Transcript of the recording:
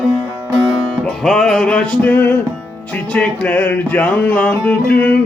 Bahar açtı, çiçekler canlandı tüm.